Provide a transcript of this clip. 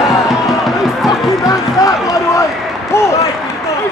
Who fucking man's that, by the way? Paul!